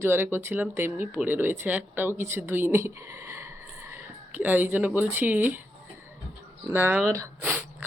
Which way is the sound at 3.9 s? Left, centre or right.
Right.